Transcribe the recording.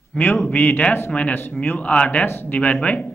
Mu V dash minus mu R dash divide by।